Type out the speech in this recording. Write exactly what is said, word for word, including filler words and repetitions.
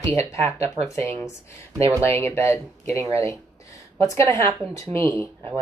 Had packed up her things, and they were laying in bed getting ready. What's going to happen to me? I went.